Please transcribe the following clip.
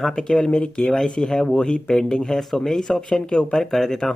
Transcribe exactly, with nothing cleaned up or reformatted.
यहाँ पे केवल मेरी के वाई सी है वो ही पेंडिंग है। सो मैं इस ऑप्शन के ऊपर कर देता हूँ।